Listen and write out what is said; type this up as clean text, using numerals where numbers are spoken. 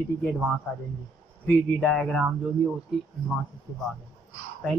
की एडवांस आ जाएंगी, 3D diagram जो भी है उसकी एडवांस इसके बाद है। पहले।